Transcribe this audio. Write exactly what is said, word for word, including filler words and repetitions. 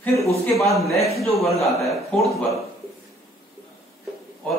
फिर उसके बाद नेक्स्ट जो वर्ग आता है फोर्थ वर्ग, और।